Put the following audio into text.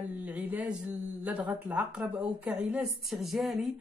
العلاج لدغة العقرب أو كعلاج استعجالي.